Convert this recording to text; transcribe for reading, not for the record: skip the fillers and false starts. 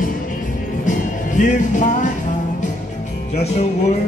Give my heart just a word.